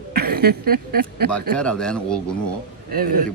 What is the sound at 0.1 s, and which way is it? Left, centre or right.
Speech, right.